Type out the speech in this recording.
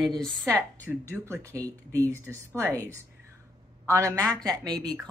It is set to duplicate these displays. On a Mac, that may be